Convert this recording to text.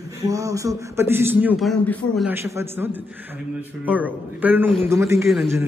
Wow, so, but this is new. Parang before wala siya, Fads, no? I'm not sure. Or, pero nung dumating kayo, nandiyan na.